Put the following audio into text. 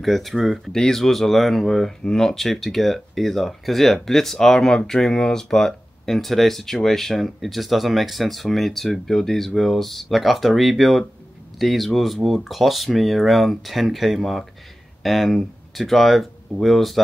Go through. These wheels alone were not cheap to get either. Because yeah, Blitz are my dream wheels, but in today's situation, it just doesn't make sense for me to build these wheels. Like after rebuild, these wheels would cost me around 10k mark, and to drive wheels